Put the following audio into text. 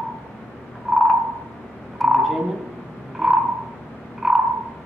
In Virginia?